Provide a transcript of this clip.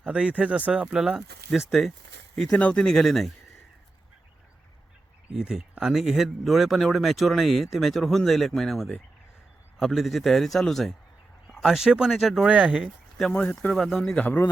आता इथे जसं आपल्याला दिसतंय, इथे नवती निघाली नाही इथे, आणि हे डोळे पण एवढे मॅच्युअर नाही आहे, ते मॅच्युअर होऊन जाईल एक महिन्यामध्ये. आपली त्याची तयारी चालूच आहे. असे पण याच्या डोळे आहे, त्यामुळे शेतकरी बांधवांनी घाबरू.